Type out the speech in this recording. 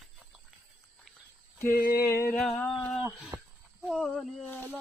Tera.